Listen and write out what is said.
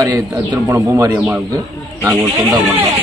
திருப்புவனம் பூமாரி அம்மாவுக்கு நாங்கள் ஒரு சொந்தம் பண்ணுறோம்.